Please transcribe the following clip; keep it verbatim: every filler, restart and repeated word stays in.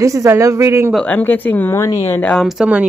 This is a love reading, but I'm getting money, and um, someone